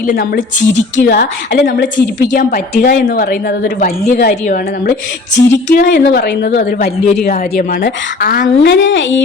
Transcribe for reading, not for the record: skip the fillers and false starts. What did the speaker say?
നമ്മൾ ചിരിക്കുക, അല്ലെ നമ്മളെ ചിരിപ്പിക്കാൻ പറ്റുക എന്ന് പറയുന്നത് അതൊരു വലിയ കാര്യമാണ്. നമ്മൾ ചിരിക്കുക എന്ന് പറയുന്നത് അതൊരു വലിയൊരു കാര്യമാണ്. അങ്ങനെ ഈ.